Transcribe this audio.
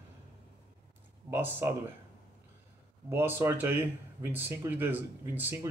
Embaçado, velho. Boa sorte aí. 25 de